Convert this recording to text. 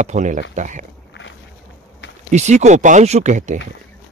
होने लगता है। इसी को उपांशु कहते हैं।